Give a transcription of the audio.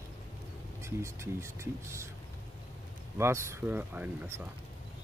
Tease, tease, tease. Was für ein Messer.